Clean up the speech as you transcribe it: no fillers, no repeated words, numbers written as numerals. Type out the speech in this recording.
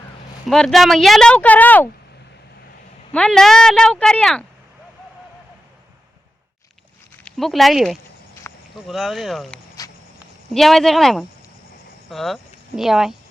बर जा मग, या लवकर हो. म्हणलं लवकर या. भूक लागली बाई. भूक लागली ना. जेवायचं का नाही मग? हा. जेवाय.